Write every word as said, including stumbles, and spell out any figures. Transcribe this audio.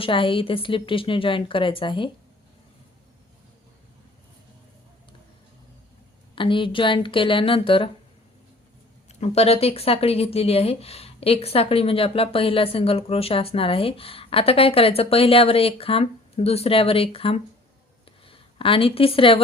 आहे, इथे slip स्टिचने joint करायचं आहे. आणि जॉईंट केल्यानंतर परत एक साखळी घेतलेली आहे. एक साखळी म्हणजे आपला पहिला सिंगल क्रोशा असणार आहे. आता काय करायचं, पहिल्यावर एक खांब, दुसऱ्यावर एक खांब आणि तिसऱ्यावर.